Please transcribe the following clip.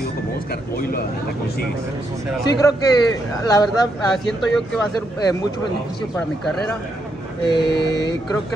Como Oscar, hoy la consigues. Sí, creo que la verdad siento yo que va a ser mucho beneficio para mi carrera. Creo que